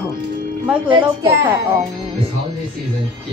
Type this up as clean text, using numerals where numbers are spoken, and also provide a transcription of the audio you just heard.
Mới vừa lâu của phải ong. This holiday season.